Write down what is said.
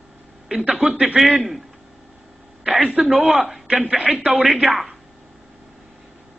انت كنت فين؟ تحس ان هو كان في حتة ورجع.